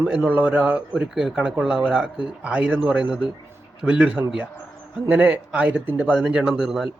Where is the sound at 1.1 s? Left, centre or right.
Centre; by 6.1 s right.